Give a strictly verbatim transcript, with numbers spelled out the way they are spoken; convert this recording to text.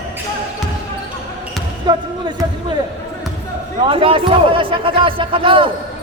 시간 충분해, 시간 충분해. 자, 시작하자, 시작하자, 시작하자.